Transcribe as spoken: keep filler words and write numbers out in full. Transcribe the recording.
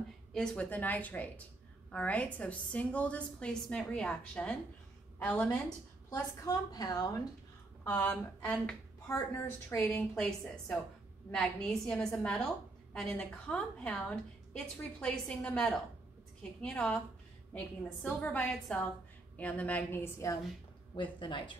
is with the nitrate. All right, so single displacement reaction, element plus compound, um, and partners trading places. So magnesium is a metal, and in the compound, it's replacing the metal. It's kicking it off, making the silver by itself and the magnesium with the nitrate.